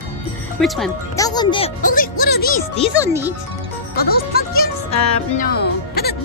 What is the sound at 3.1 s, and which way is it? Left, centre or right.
Speech, centre.